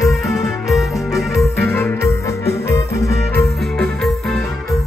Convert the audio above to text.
(no speech)